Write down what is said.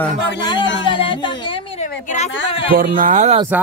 Por nada, dígale también, mire, ve, por nada. Por nada,